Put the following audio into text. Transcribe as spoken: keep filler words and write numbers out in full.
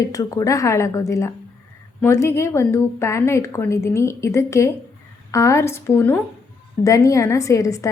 ಇಟ್ಟರೂ ಕೂಡ ಹಾಳಾಗೋದಿಲ್ಲ. ಮೊದಲಿಗೆ ಒಂದು ಪ್ಯಾನ್ನ ಇಟ್ಕೊಂಡಿದ್ದೀನಿ. ಇದಕ್ಕೆ ಆರು ಸ್ಪೂನು ಧನಿಯಾನ ಸೇರಿಸ್ತಾ.